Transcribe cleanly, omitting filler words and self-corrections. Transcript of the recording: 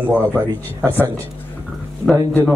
Mungu awafariji. Asante. Na inche.